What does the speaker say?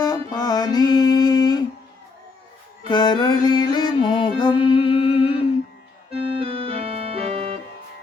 പാനി കരളിലെ മോഹം.